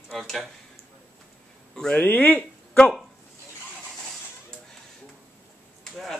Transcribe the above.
Okay. Ready? Go! Yeah.